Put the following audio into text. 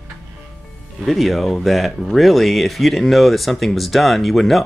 Video that really, if you didn't know that something was done, you wouldn't know.